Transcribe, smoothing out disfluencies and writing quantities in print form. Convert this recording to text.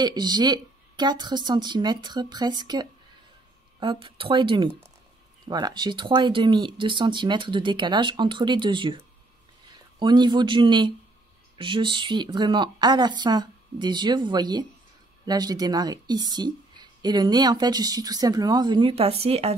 Et j'ai 4 cm presque, hop, 3,5. Voilà, j'ai 3,5 de centimètres de décalage entre les deux yeux. Au niveau du nez, je suis vraiment à la fin des yeux, vous voyez. Là, je l'ai démarré ici. Et le nez, en fait, je suis tout simplement venue passer avec.